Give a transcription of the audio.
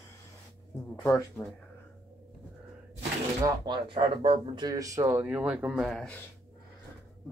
Trust me. You do not want to try to burp into your cell and you make a mess.